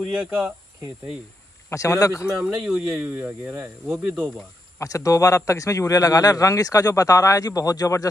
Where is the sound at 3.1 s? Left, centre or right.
Right.